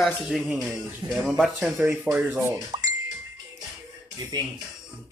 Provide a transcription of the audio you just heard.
Past the drinking age. Okay, I'm about to turn 34 years old. You think?